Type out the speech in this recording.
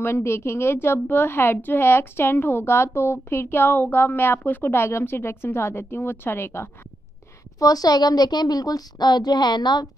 देखेंगे। जब हेड जो है एक्सटेंड होगा तो फिर क्या होगा, मैं आपको इसको डायग्राम से डायरेक्ट समझा देती हूँ, वो अच्छा रहेगा। फर्स्ट डायग्राम देखें, बिल्कुल जो है ना।